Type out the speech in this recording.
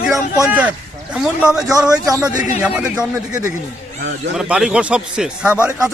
গ্রাম পঞ্চায়েত এমনভাবে ঝড় হয়েছে আমরা দেখিনি, আমাদের জন্মে থেকে দেখিনি। মানে বাড়ি ঘর সব শেষ। হ্যাঁ, বাড়ির কাছে।